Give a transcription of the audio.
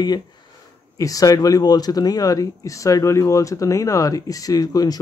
है, इस साइड वाली वॉल से तो नहीं आ रही, इस साइड वाली वॉल से तो नहीं ना आ रही। इस चीज़ को।